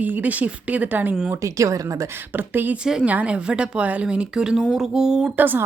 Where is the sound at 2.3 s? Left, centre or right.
Right; by 5.3 s centre.